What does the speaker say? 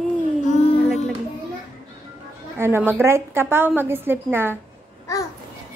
Nalaglag. Ano, mag-write ka pa o mag-sleep na? Oh.